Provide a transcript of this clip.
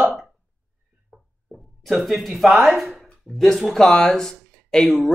Up to 55, this will cause a